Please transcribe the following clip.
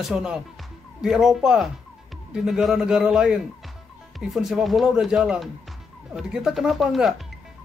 Nasional. Di Eropa, di negara-negara lain, event sepak bola udah jalan. Di kita kenapa enggak?